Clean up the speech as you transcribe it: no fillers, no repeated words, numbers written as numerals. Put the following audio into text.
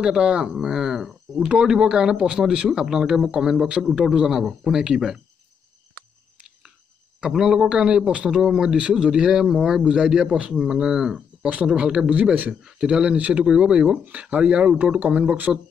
এটা উত্তৰ দিবৰ কাৰণে প্ৰশ্ন দিছোঁ, আপোনালোকে মোক কমেণ্ট বক্সত উত্তৰটো জনাব কোনে কি পায়। আপোনালোকৰ কাৰণে এই প্ৰশ্নটো মই দিছোঁ, যদিহে মই বুজাই দিয়া প্ৰশ্নটো ভালকৈ বুজি পাইছে তেতিয়াহ'লে নিশ্চয় এইটো কৰিব পাৰিব আৰু ইয়াৰ উত্তৰটো কমেণ্ট বক্সত।